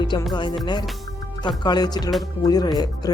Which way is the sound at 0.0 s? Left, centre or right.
Centre.